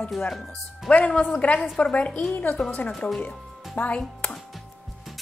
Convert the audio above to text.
Ayudarnos. Bueno, hermosos, gracias por ver y nos vemos en otro video. Bye.